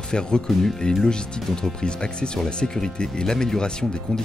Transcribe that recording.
Savoir-faire reconnu et une logistique d'entreprise axée sur la sécurité et l'amélioration des conditions.